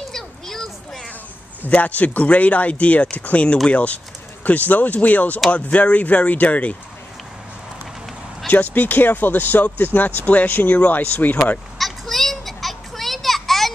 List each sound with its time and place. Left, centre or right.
0.1 s a sound: centre
1.6 s speech: left
8.5 s speech: left
11.8 s children playing: centre